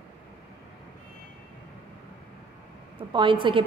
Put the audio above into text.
ഇപ്പോൾ പോയിന്റ്സ് ഒക്കെ.